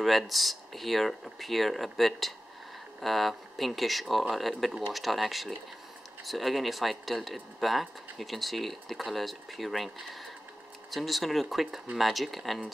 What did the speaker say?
Reds here appear a bit pinkish or a bit washed out actually. So again, if I tilt it back, you can see the colors appearing. So I'm just going to do a quick magic and